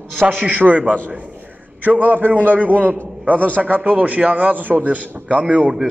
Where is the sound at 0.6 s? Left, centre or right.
Right.